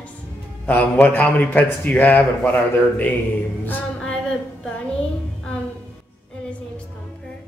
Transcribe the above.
How many pets do you have and what are their names? I have a bunny, and his name's Thumper.